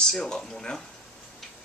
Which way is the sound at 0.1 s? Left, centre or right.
Centre.